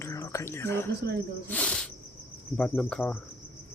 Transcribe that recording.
ખાઈ લે. ભાત નામ ખાવા.